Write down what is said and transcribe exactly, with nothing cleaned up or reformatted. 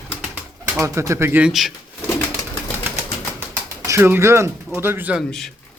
Arka tepe genç. Çılgın. O da güzelmiş.